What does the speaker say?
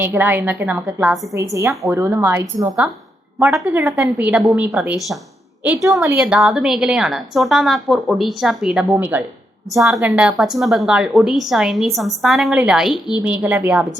മേഖല എന്നൊക്കെ നമുക്ക് ക്ലാസിഫൈ ചെയ്യാം. ഓരോന്നും വായിച്ചു നോക്കാം. വടക്ക് കിഴക്കൻ പീഠഭൂമി പ്രദേശം ഏറ്റവും വലിയ ധാതു മേഖലയാണ് ചോട്ടാ നാഗ്പൂർ ഒഡീഷ പീഠഭൂമികൾ. ജാർഖണ്ഡ്, പശ്ചിമ ബംഗാൾ, ഒഡീഷ എന്നീ സംസ്ഥാനങ്ങളിലായി ഈ മേഖല വ്യാപിച്ചു.